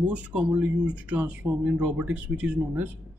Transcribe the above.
Most commonly used transform in robotics, which is known as